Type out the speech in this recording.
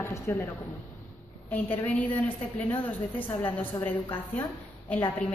Gestión de lo común. He intervenido en este pleno dos veces hablando sobre educación. En la primera